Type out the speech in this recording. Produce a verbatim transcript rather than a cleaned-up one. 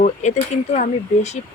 এতে কিন্তু আমি বেশি।